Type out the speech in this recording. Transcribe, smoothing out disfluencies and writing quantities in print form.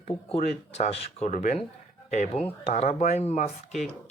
পুকুরে চাষ করবেন এবং তারাবাইম মাছকে।